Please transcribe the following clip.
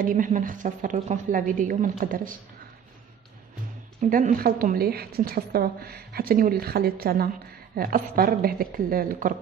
يعني مهما نختصر لكم في la vidéo ما نقدرش. إذا نخلطو مليح حتى نتحصلوا حتى يولي الخليط تاعنا أصفر بهذاك الكركم.